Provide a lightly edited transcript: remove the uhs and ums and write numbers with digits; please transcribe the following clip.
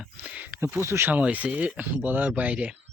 প্রচুর সময় হয়েছে বলার বাইরে।